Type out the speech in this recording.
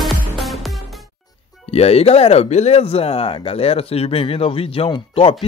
E aí galera, beleza? Galera, seja bem-vindo ao vídeo Top.